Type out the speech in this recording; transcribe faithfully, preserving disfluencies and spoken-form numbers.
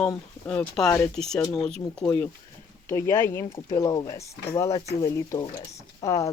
Е, паритися, ну, з мукою, то я їм купила овес. Давала ціле літо овес. А